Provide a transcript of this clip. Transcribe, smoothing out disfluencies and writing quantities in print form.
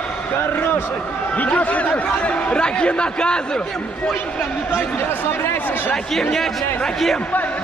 Хороший! Ведешь, ведешь! Рахим, наказывай! Рахим, мяч! Рахим!